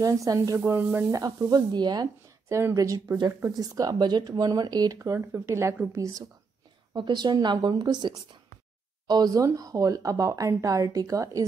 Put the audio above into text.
Central government ने approval दिया है 7 ब्रिज प्रोजेक्ट को, जिसका budget 118 crore 50 lakh rupees होगा। Okay student, now going to sixth. Ozone hole above Antarctica is